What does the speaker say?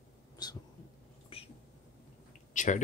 So,